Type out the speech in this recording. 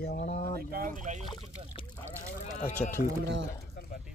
अच्छा ठीक है, ठीक है।